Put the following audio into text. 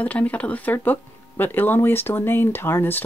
By the time you got to the third book, but Eilonwy is still inane, Tairn is still